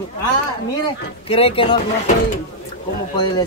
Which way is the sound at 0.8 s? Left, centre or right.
Centre.